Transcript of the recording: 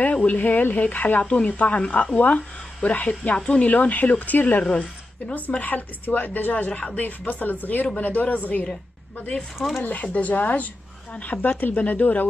والهيل، هيك حيعطوني طعم أقوى ورح يعطوني لون حلو كتير للرز. بنص مرحلة استواء الدجاج رح أضيف بصل صغير وبندورة صغيرة، بضيفهم ملح الدجاج. طبعا حبات البندورة.